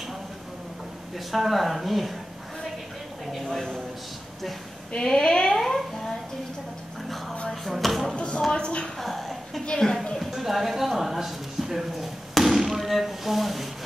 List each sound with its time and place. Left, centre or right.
1.1 s speech: centre
3.4 s speech: centre
5.0 s speech: centre
7.4 s speech: centre
8.5 s a woman's voice: left
8.9 s a sound: centre
9.7 s speech: centre
10.3 s speech: centre